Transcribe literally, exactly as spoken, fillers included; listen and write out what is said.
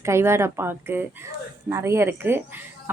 கைவாரா பாக்கு நிறைய இருக்குது.